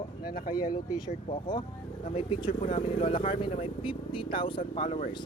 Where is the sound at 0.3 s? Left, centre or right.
Left.